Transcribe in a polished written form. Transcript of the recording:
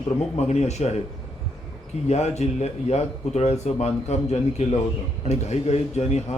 प्रमुख मागणी अशी आहे की या पुतळ्याचं बांधकाम ज्यांनी केलं होतं आणि घाईघाईत ज्यांनी हा